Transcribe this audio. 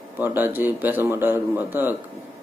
போட்டாச்சு, பேச மாட்டார் அப்படின்னு பார்த்தா.